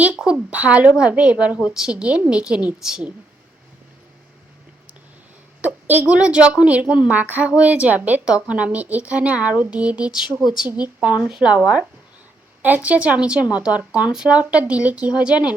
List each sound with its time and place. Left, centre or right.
0.5 s a woman's voice: centre
5.6 s a sound: right
6.1 s a woman's voice: centre
12.6 s a woman's voice: right